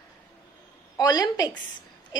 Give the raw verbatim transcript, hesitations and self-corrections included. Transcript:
Olympics.